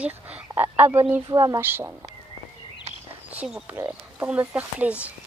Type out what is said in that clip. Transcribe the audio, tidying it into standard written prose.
Abonnez-vous à ma chaîne, s'il vous plaît, pour me faire plaisir.